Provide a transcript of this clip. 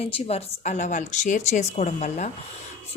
నుంచి వర్క్స్ అలా వాళ్ళకి షేర్ చేసుకోవడం వల్ల.